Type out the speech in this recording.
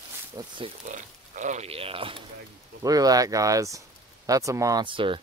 Let's take a look. Oh yeah. Look at that, guys. That's a monster.